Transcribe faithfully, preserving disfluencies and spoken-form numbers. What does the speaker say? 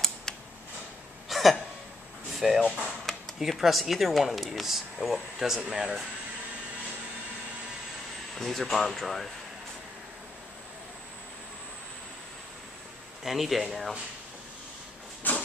Fail. You could press either one of these. It doesn't matter. And these are bottom drive. Any day now.